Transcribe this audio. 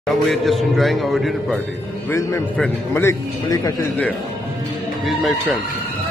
Now we are just enjoying our dinner party. Where is my friend? Malik. Malik Asha is there. He is my friend.